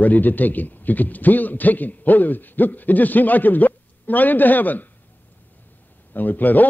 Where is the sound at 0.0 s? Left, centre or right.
Left.